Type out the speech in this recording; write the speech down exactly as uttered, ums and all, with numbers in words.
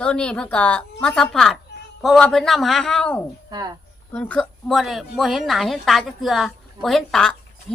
ตัวนี้เพิ่นก็มาสัมผัสเพราะว่าเพิ่นนำหาเฮา ค่ะ เพิ่นคือบ่ได้บ่เห็นหน้าเห็นตาจักเทื่อบ่เห็นตา